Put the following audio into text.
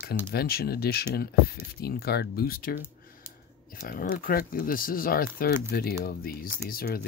Convention Edition 15 card booster. If I remember correctly, this is our third video of these. These are